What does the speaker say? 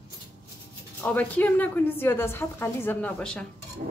آبکی هم نکنی، زیاد از حد غلیظ هم نباشه.